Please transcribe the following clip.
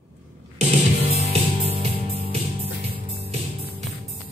(no speech)